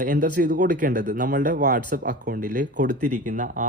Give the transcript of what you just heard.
enter ചെയ്ത് കൊടുക്കേണ്ടത് നമ്മളുടെ വാട്സപ്പ് അക്കൗണ്ടിൽ കൊടുത്തിരിക്കുന്ന ആ